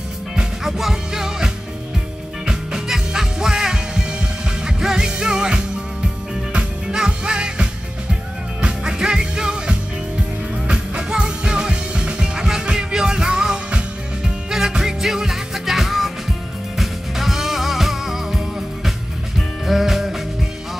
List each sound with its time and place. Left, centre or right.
0.4 s music: centre
6.9 s music: centre
19.6 s music: centre